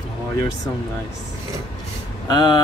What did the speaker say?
Oh, you're so nice.